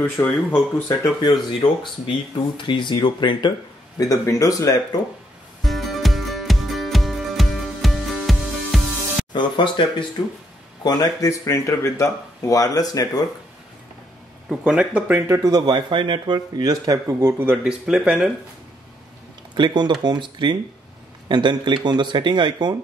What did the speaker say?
To show you how to set up your Xerox B230 printer with a Windows laptop. Now the first step is to connect this printer with the wireless network. To connect the printer to the Wi-Fi network, you just have to go to the display panel, click on the home screen and then click on the setting icon.